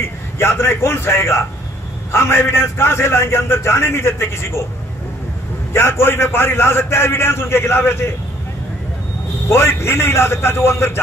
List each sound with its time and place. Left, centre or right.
0.4 s a man's voice: left
5.7 s a man's voice: left
9.5 s a man's voice: left